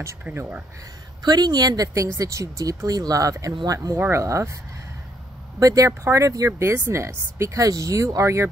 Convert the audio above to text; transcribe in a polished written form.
Entrepreneur. Putting in the things that you deeply love and want more of, but they're part of your business because you are your